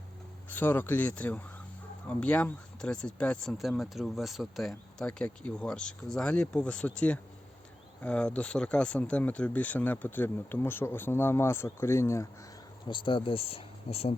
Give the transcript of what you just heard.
40 літрів об'єм, 35 см висоти, так як і в горщик. Взагалі по висоті до 40 см більше не потрібно, тому що основна маса коріння росте десь на